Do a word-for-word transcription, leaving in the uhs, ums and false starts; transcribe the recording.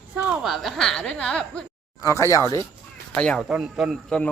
ชอบอ่ะหาด้วยนะแบบ เอาเขย่าดิเขย่าต้นต้นต้นมะ